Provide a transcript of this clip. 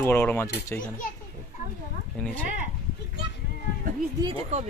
বড় বড় মাছ হচ্ছে এইখানে নিচে।